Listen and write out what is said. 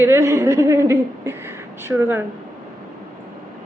Ready, শুরু করেন।